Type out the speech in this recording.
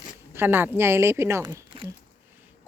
ขนาดใหญ่เลยพี่น้อง